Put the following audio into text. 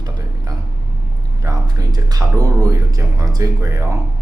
바다입니다. 그리고 앞으로 이제 가로로 이렇게 영상 찍을 거예요.